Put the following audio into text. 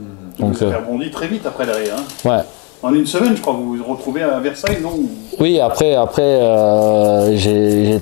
Donc, vous avez rebondi très vite après derrière. Hein. Ouais. En une semaine, je crois, vous vous retrouvez à Versailles, non? Oui, après j'ai